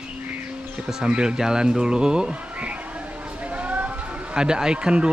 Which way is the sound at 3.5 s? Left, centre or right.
Right.